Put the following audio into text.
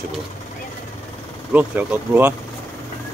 Bro. Bro, shout out bro ha.